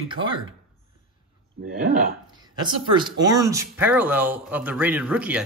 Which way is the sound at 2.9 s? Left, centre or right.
Centre.